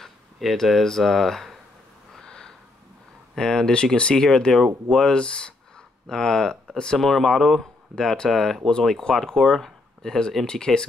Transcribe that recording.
It is, and as you can see here, there was a similar model that was only quad core. It has MTK.